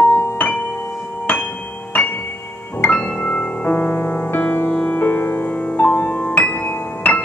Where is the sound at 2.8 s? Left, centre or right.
Left.